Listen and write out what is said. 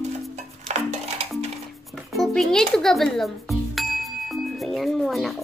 Kupingnya juga belum. Kupingnya warna.